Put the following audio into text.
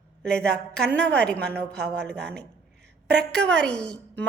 లేదా కన్నవారి మనోభావాలు కానీ, ప్రక్కవారి.